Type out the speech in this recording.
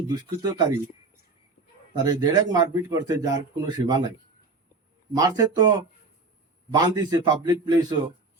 দুষ্কৃতকারী তারে দেড়েক মারপিট করতে, যার কোনো সীমা নাই। মারছে তো বান্ধিছে পাবলিক প্লেসও।